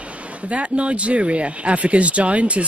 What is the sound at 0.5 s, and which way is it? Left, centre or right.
Speech, right.